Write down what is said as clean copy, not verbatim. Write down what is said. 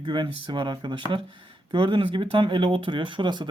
Güven hissi var arkadaşlar. Gördüğünüz gibi tam ele oturuyor. Şurası da